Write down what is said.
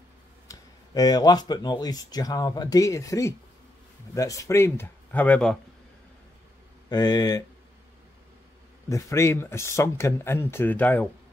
Last but not least, you have a date at 3 that's framed. However, the frame is sunken into the dial.